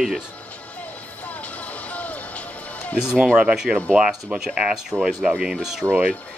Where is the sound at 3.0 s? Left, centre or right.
Centre.